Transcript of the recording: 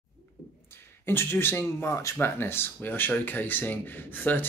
Introducing March Mattness. We are showcasing 30